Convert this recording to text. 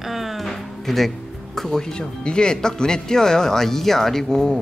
굉장히 크고 희죠. 이게 딱 눈에 띄어요. 아, 이게 알이고.